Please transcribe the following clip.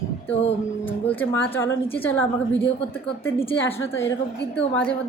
তো বলছে মা চলো নিচে চলো, আমাকে ভিডিও করতে করতে নিচে আসো। তো এরকম কিন্তু মাঝে মধ্যে।